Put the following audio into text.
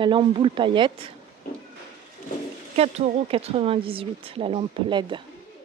La lampe boule paillette, 4,98 € la lampe LED.